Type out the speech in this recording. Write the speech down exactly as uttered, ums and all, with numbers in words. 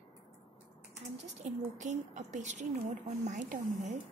I'm just invoking a pastry node on my terminal.